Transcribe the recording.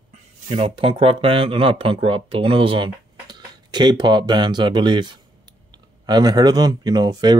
You know, punk rock band, or not punk rock, but one of those K-pop bands, I believe. I haven't heard of them. You know, favorite.